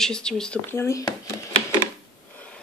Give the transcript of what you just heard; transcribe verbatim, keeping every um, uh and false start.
Šiestimi stupňami.